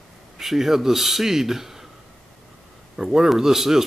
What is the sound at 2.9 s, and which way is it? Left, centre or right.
Speech, centre.